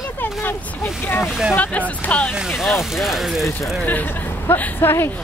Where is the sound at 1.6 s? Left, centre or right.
Left.